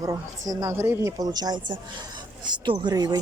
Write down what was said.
Це на гривні, виходить 100 гривень.